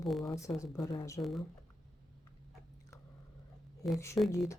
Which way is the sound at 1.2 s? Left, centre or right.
Centre.